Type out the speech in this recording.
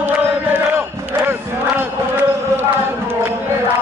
Remets-leur.